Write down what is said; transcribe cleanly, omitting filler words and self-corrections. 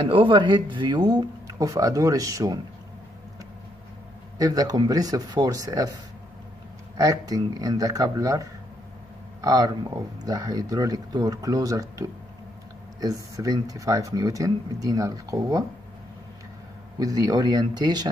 An overhead view of a door is shown. If the compressive force F acting in the coupler arm of the hydraulic door closer to is 75 Newton، مدينا القوة، with the orientation.